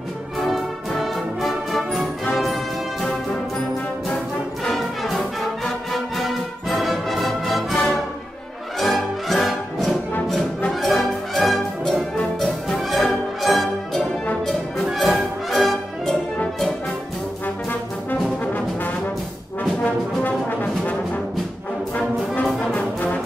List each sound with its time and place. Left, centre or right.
0.5 s music: centre
4.6 s music: centre
19.8 s brass instrument: left
21.9 s brass instrument: left